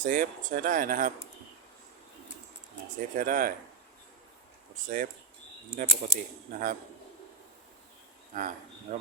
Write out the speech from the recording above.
Save ใช้ได้นะครับ Save ใช้ได้ กด save ได้ปกตินะครับ แล้ว